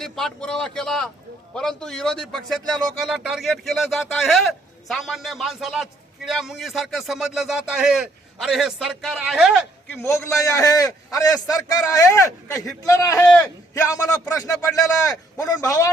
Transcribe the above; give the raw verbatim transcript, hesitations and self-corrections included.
पाठपुरावा केला, परंतु विरोधी पक्षातल्या लोकांना टार्गेट केलं जात आहे. सामान्य माणसाला किड्या मुंगीसारखं समजलं जात आहे. अरे, हे सरकार आहे की मोगलाई आहे? अरे, हे सरकार आहे का हिटलर आहे? हे आम्हाला प्रश्न पडलेला आहे. म्हणून भावा.